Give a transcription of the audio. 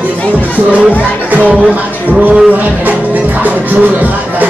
You moving slow, got the cold, roll, I got the copper to the.